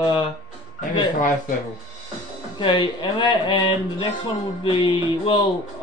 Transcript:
Emmet's highest level. Okay, Emmet, and the next one would be, well,